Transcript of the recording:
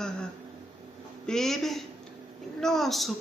Baby, you know I'm so